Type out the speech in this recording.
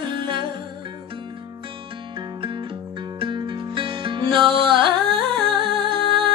Love. No, I.